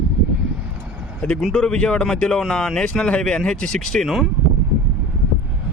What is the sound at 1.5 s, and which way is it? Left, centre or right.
Speech, centre.